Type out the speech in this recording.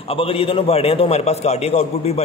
अब अगर ये दोनों बढ़ रहे हैं तो हमारे पास कार्डियक आउटपुट भी बढ़।